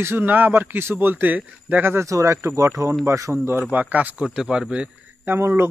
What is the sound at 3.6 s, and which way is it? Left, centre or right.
Speech, right.